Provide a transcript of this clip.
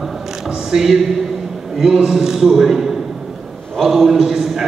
السيد يونس الزهري عضو المجلس.